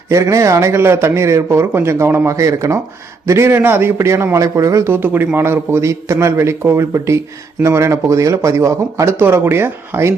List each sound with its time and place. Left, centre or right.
0.1 s speech: right
4.9 s speech: right